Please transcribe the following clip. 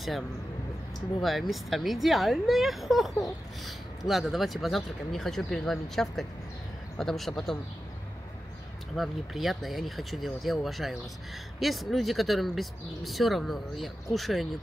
Бываю местами идеальные. Ладно, давайте позавтракаем. Не хочу перед вами чавкать, потому что потом вам неприятно, я не хочу делать, я уважаю вас. Есть люди, которым все равно, я кушаю, не